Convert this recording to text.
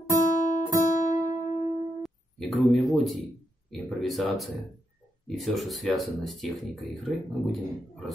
Игру мелодий, импровизация и все, что связано с техникой игры, мы будем